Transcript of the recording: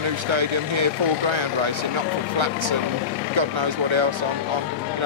New stadium here for greyhound racing, not for flats and God knows what else on.